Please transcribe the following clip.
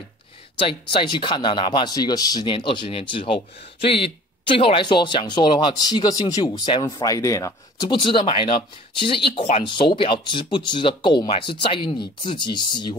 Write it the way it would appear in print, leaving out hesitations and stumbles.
再去看呢，哪怕是一个10年、20年之后。所以最后来说，想说的话，七个星期五 Seven Friday 呢，值不值得买呢？其实一款手表值不值得购买，是在于你自己喜。